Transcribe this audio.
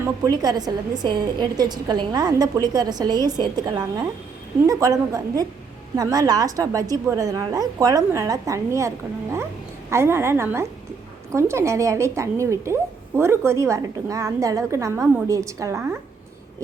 நம்ம புளிக்கரைசல் வந்து எடுத்து வச்சுருக்கோம் இல்லைங்களா, அந்த புளிக்கரைசலையும் சேர்த்துக்கலாங்க. இந்த குழம்புக்கு வந்து நம்ம லாஸ்ட்டாக பஜ்ஜி போடுறதுனால குழம்பு நல்லா தண்ணியாக இருக்கணுங்க. அதனால் நம்ம கொஞ்சம் நிறையாவே தண்ணி விட்டு ஒரு கொதி வரட்டுங்க. அந்த அளவுக்கு நம்ம மூடி வச்சுக்கலாம்.